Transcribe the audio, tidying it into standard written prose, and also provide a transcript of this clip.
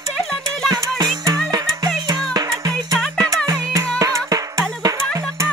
నిలబడి కాళ్ళ నక్కయ్యో నాకై పాట పాడయ్యో. పలుగురాళ్ళ.